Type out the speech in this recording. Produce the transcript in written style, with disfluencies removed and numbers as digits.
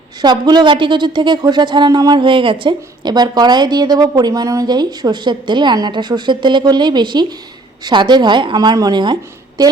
সবগুলো গাটি কচুর থেকে খোসা ছাড়ানো আমার হয়ে গেছে। এবার কড়াইয়ে দিয়ে দেবো পরিমাণ অনুযায়ী সর্ষের তেল। রান্নাটা সর্ষের তেলে করলেই বেশি স্বাদের হয় আমার মনে হয়। তেল।